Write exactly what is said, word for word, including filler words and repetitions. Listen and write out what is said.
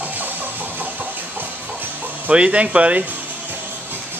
What do you think, buddy?